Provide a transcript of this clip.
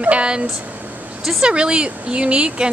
And just a really unique and